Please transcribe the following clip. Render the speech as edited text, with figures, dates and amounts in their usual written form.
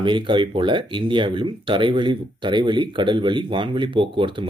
அமெரிக்காவைப் போல இந்தியாவிலும் தரைவழி, கடல்வழி, வான்வழி போக்குவரத்து.